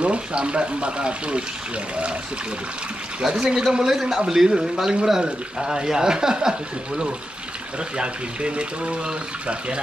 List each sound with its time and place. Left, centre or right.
0.0 s speech: right
3.2 s speech: centre
8.0 s speech: right